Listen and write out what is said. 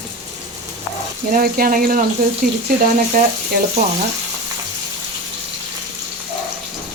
ഇങ്ങനെ വയ്ക്കുകയാണെങ്കിൽ നമുക്ക് തിരിച്ചിടാനൊക്കെ എളുപ്പമാണ്.